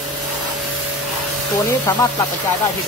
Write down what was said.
ตัวนี้สามารถปรับกระจายได้ที